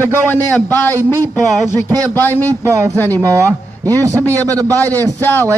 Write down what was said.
To go in there and buy meatballs. You can't buy meatballs anymore. You used to be able to buy their salad.